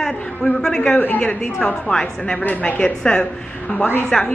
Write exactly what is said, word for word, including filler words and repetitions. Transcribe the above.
We were gonna go and get a detail twice and never did make it. So while he's out, he